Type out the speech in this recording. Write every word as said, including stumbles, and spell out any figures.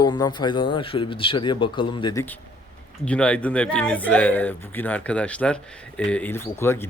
Ondan faydalanarak şöyle bir dışarıya bakalım dedik. Günaydın hepinize. Bugün arkadaşlar e, Elif okula gidiyor.